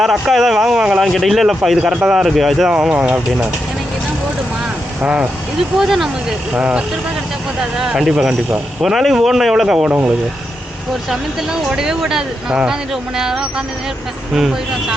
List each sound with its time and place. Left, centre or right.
0.0 s speech: centre
1.8 s speech: centre
2.6 s speech: centre
5.0 s speech: centre
5.8 s speech: centre
6.5 s speech: centre
9.8 s speech: right
11.7 s speech: centre